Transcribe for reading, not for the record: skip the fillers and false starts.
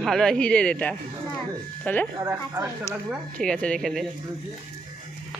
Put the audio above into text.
ভালো হীরের এটা। তাহলে ঠিক আছে, রেখে দে।